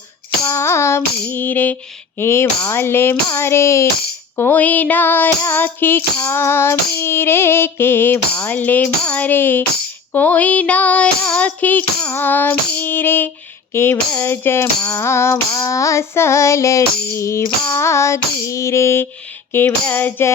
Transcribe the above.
સ્વામી રે. હે વાલે મારે કોઈ ના રાખી ખામી રે, કે વાલે મારે કોઈ ના રાખી ખામી રે, કે વ્રજમાં વાસલડી વાગી રે, કે વ્રજ.